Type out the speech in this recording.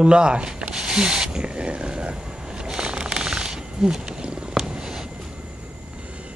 Locked.